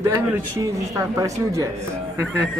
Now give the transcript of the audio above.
10 minutinhos a gente tá parecendo jazz.